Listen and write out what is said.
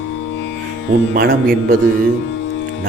உன் மனம் என்பது.